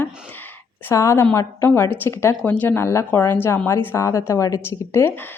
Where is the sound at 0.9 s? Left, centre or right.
Left.